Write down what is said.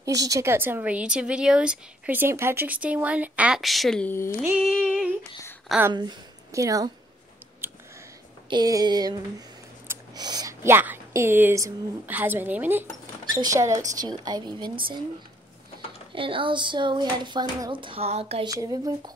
You should check out some of her YouTube videos. Her St. Patrick's Day one, actually, you know, yeah, has my name in it. So shout outs to Ivy Vinson. And also, we had a fun little talk. I should have been